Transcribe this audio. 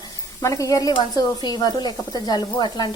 మనకి yearly once fever లేకపోతే జలుబు అట్లాంటి.